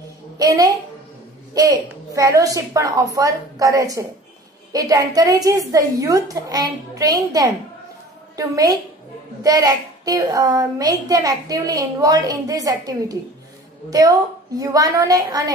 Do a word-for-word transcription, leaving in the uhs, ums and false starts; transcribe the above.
એને એ ફેલોશિપ પણ ઓફર કરે છે. It encourages the youth and train them to make their active uh, make them actively involved in this activity. તેઓ યુવાનોને અને.